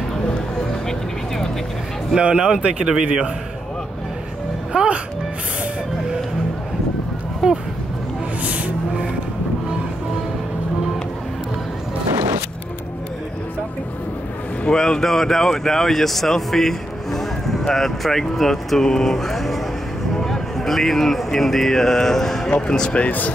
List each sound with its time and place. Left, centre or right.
0.8 s music: centre
2.1 s speech: centre
4.7 s music: centre
7.4 s speech: centre
8.4 s music: right
14.7 s speech: centre
22.9 s speech: left